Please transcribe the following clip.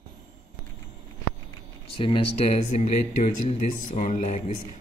So you must simply toggle this on like this.